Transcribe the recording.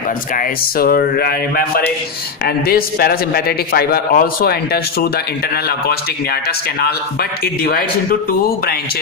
Guys, so remember it. And this parasympathetic fiber also enters through the internal acoustic meatus canal, but it divides into two branches.